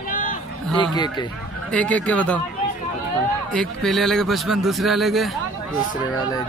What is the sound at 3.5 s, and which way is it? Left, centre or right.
A man's voice, centre.